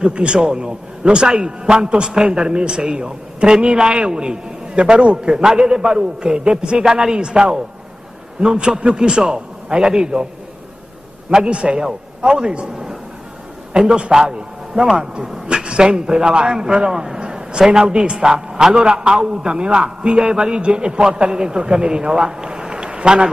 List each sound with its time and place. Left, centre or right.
0.0 s a man's voice: right
6.8 s a man's voice: right
11.2 s a man's voice: right
14.7 s speech: right
15.4 s a man's voice: right
17.2 s a sound: right
17.7 s a man's voice: right